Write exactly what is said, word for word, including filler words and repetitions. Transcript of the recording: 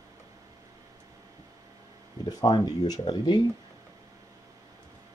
We define the user L E D.